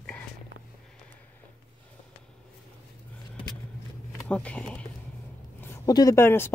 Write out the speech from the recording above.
Okay. We'll do the bonus